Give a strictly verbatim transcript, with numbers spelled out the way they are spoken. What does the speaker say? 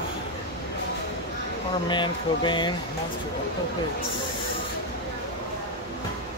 Poor Man Cobain, Master of Puppets.